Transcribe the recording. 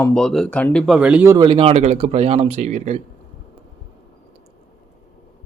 போது கண்டிப்பாக வெளியூர் வெளிநாடுகளுக்கு பிரயாணம் செய்வீர்கள்.